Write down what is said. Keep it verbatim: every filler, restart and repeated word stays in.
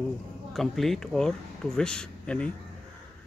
Complete or to wish any.